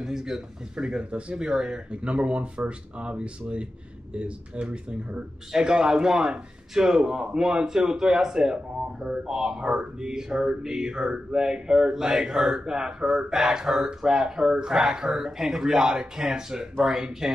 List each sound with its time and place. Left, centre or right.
0.0 s speech: centre